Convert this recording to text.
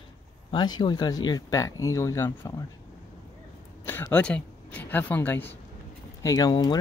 Why has he always got his ears back and he's always gone frontwards? Okay, have fun, guys. Hey, you got one water?